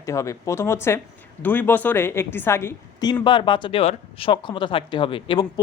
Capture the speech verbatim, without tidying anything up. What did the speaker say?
হবে। প্রথম হচ্ছে দুই বছরে একটি ছাগি তিনবার বাচ্চা দেওয়ার সক্ষমতা থাকতে হবে এবং।